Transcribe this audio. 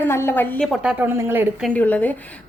നല്ല വലിയ പൊട്ടാറ്റോ ആണ് നിങ്ങൾ എടുക്കേണ്ടിയുള്ളത്.